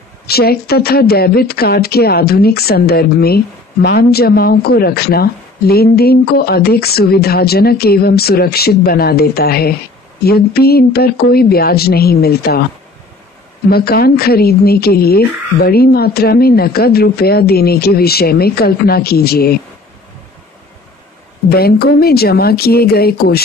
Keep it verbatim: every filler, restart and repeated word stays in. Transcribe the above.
Check तथा debit card के आधुनिक संदर्भ में मांग जमाओं को रखना लेन देन को अधिक सुविधाजनक एवं सुरक्षित बना देता है, यद्यपि इन पर कोई ब्याज नहीं मिलता। मकान खरीदने के लिए बड़ी मात्रा में नकद रुपया देने के विषय में कल्पना कीजिए। बैंकों में जमा किए गए कोष।